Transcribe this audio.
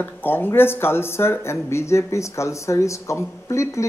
Congress culture and BJP's culture is completely.